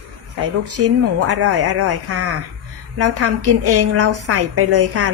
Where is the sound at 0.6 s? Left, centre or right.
Right.